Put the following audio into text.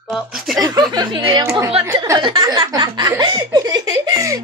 Paw Patrol. Ngayon Paw Patrol.